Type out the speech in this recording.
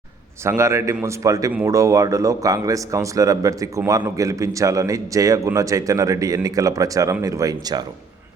Sangareddy municipality 3వ వార్డులో Congress councillor అభ్యర్థి కుమార్ను గెలిపించాలని జయ గుణ చైతన్యరెడ్డి ఎన్నికల ప్రచారం నిర్వహించారు.